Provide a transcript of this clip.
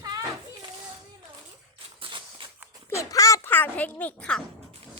ผิดพลาดทางเทคนิคค่ะ